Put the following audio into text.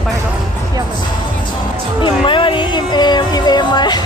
ไปก็เทียบเลย อิ่มไหมวันนี้อิ่มเอมอิ่มเอมไหม